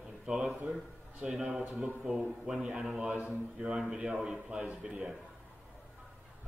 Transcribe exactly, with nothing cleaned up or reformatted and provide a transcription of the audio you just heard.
and follow through, so you know what to look for when you're analysing your own video or your player's video.